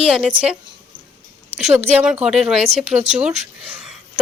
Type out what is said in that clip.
এনেছে। সবজি আমার ঘরে রয়েছে প্রচুর।